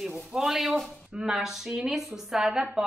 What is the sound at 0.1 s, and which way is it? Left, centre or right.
A man's voice, centre.